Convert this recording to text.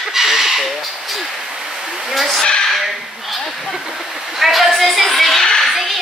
Je vais le faire. You're so weird. All right, folks, this is Ziggy. Ziggy.